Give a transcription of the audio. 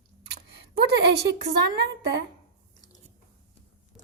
Burada şey kızlar nerede?